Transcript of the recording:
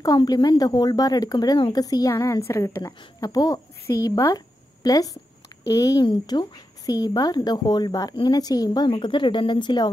Complement the whole bar എടുക്കുമ്പോൾ നമുക്ക് C ആണ് ആൻസർ കിട്ടുന്നത്. അപ്പോൾ C bar plus A into C bar the whole bar ഇങ്ങനെ ചെയ്യുമ്പോൾ നമുക്കത് റിഡൻഡൻസി ലോ.